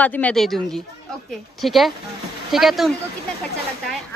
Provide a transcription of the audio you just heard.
बाद मैं दे दूंगी। ओके। ठीक है, ठीक है। तुम को कितना खर्चा लगता है?